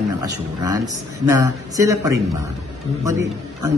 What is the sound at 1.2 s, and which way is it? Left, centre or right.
Speech, centre.